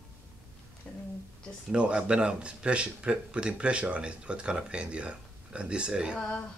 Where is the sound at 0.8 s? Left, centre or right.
Centre.